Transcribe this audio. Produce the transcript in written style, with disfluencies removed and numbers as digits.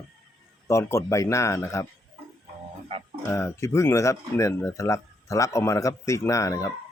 ตอนกดใบหน้านะครับ อ๋อครับ ขี้ผึ้งนะครับเนี่ยทะลักทะลักออกมานะครับซีกหน้านะครับ